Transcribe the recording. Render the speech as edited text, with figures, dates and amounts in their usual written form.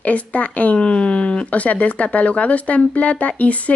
Está en, o sea, descatalogado está en plata y se